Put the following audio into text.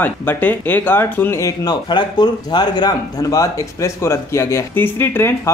5/18019 Kharagpur Jhargram Dhanbad express को रद्द किया गया है। तीसरी ट्रेन